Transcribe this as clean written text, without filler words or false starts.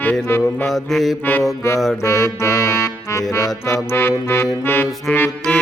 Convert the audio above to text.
నేను మది పొగడెదా, నిరతము నిన్ను స్తుతి.